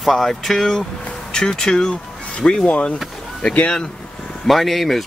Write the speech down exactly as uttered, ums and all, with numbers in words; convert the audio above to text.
Five two two two three one. Again, my name is